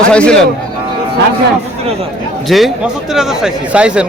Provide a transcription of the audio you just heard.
চাইছিলেন? জি, 75,000 চাইছি। চাইছেন।